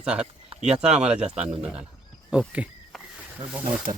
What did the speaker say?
आहात याचा आम्हाला जास्त आनंद झाला. ओके. नमस्कार.